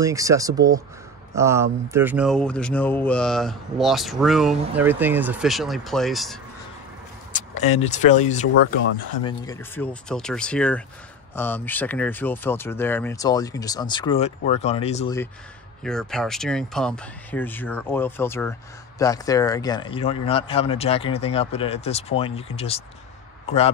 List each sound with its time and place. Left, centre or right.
0.0 s speech: centre
7.3 s speech: centre
15.8 s speech: centre